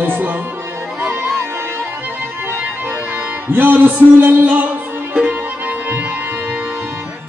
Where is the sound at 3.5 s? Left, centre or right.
Right.